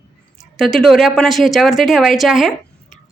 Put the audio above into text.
तर ती दोरी आपण अशी ह्याच्यावरती ठेवायची आहे.